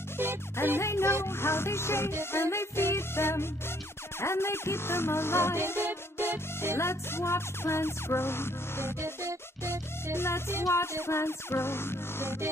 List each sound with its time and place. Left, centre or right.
0.7 s music: left
10.1 s music: left